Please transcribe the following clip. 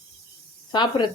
சாப்பிட்றது.